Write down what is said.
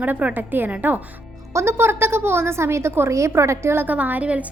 കൂടെ പ്രൊട്ടക്റ്റ് ചെയ്യാൻ കേട്ടോ. ഒന്ന് പുറത്തൊക്കെ പോകുന്ന സമയത്ത് കുറേ പ്രൊഡക്റ്റുകളൊക്കെ വാരി വലിച്ച്.